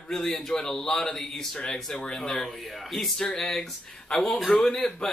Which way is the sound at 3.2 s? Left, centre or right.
Centre.